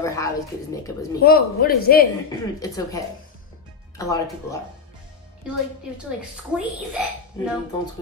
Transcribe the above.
Have as good as makeup as me. Whoa, what is it? It's okay. A lot of people are. You have to like squeeze it. No. Don't squeeze.